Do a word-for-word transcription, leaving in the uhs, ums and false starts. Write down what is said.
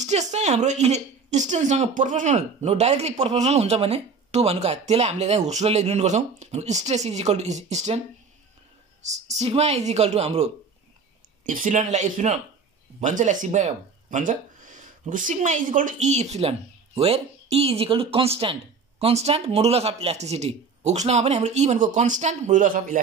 Stress चाहिँ हाम्रो इले स्ट्रेनसँग proportional no directly proportional हुन्छ भने त्यो भनेको त्यसलाई हामीले चाहिँ हुक्स लले डिनोट गर्छौँ। Stress is equal to strain, sigma is equal to हाम्रो इप्सिलन, यसलाई इप्सिलन भन्छ, यसलाई सिग्मा भन्छ। भनेको sigma is equal to E epsilon, where E is equal to constant constant modulus of elasticity. Hooke's लमा पनि हाम्रो ई भनेको constant modulus of.